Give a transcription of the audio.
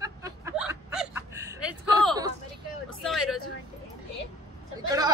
Let's go. వస్తావా ఈరోజు? ఇక్కడ.